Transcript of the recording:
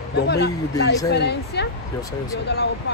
2016. La diferencia, Yo sé, yo sé. Yo te la voy.